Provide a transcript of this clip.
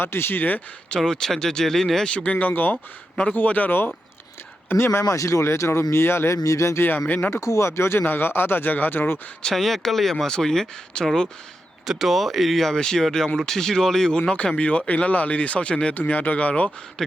တည်ရှိတဲ့ကျွန်တော်တို့ခြံကျယ်ကျယ်လေးနဲ့ရှုခင်းကောင်းကောင်းနောက်တစ်ခုကကြတော့အမြင့်ပိုင်းမှာရှိလို့လဲကျွန်တော်တို့မြေရလဲမြေပြန့်ဖြစ်ရမယ်နောက်တစ်ခုကပြောချင်တာကအားသာချက်ကကျွန်တော်တို့ခြံရဲ့ကက်လျက်မှာဆိုရင်ကျွန်တော်တို့သစ်တော area ပဲရှိရတဲ့တရားမလို့ထင်းရှူးတောလေးကိုနောက်ခံပြီးတော့အိမ်လှလှလေးတွေဆောက်ချင်တဲ့သူများအတွက်ကတော့။